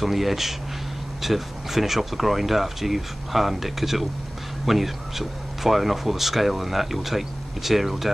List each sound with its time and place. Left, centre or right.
0.0 s speech: centre